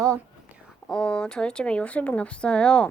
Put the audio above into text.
저희 집에 요술봉이 없어요.